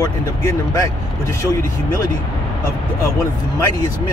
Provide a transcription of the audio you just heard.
Ended up getting them back, but to show you the humility of one of the mightiest men.